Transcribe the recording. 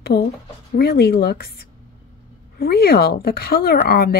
Really looks real. The color on